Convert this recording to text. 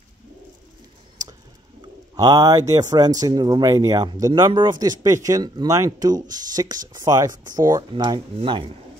Hi, dear friends in Romania. The number of this pigeon, 9265499.